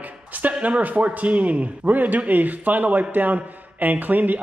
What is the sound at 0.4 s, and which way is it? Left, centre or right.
A man's voice, right.